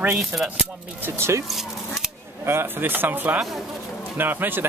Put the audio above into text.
So that's 1 metre 2 for this sunflower. Now I've measured the